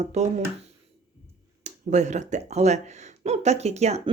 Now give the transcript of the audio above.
Тому виграти. Але, ну, так як я.